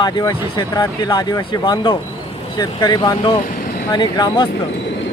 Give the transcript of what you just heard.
आदिवासी क्षेत्रातील आदिवासी बांधव, शेतकरी बांधव आणि ग्रामस्थ.